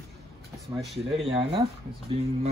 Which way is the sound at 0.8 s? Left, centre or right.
Centre.